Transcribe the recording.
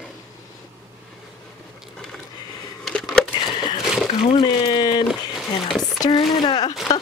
Going in and I'm stirring it up.